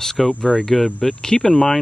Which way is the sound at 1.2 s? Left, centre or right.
Left.